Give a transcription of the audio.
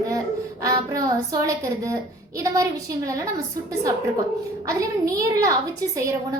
அப்புறம் சோளக்கருது, இந்த மாதிரி விஷயங்களெல்லாம் நம்ம சுட்டு சாப்பிட்ருக்கோம். அதுலேயும் நீரில் அவிச்சு செய்கிற உணவு.